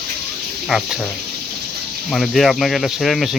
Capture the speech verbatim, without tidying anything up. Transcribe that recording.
আচ্ছা, মানে যে আপনাকে একটা সেলাই মেশিন।